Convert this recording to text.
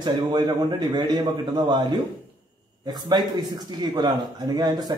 ചരിവ് ഉയരം കൊണ്ട് ഡിവൈഡ് ചെയ്യുമ്പോൾ കിട്ടുന്ന value x by 360-ക്ക് equal ആണ്. അല്ലെങ്കിൽ അതിന്റെ.